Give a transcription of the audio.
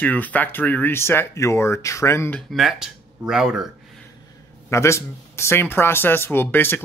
To factory reset your TRENDnet router. Now this same process will basically